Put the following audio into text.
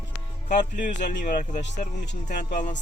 CarPlay özelliği var arkadaşlar. Bunun için internet bağlantısı.